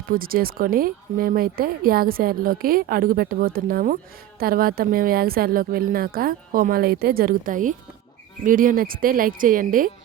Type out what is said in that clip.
పూజ చేసుకొని మేమైతే యాగశాలలోకి అడుగు పెట్టబోతున్నాము. తర్వాత మేము యాగశాలలోకి వెళ్ళినాక హోమాలు అయితే జరుగుతాయి. వీడియో నచ్చితే లైక్ చేయండి.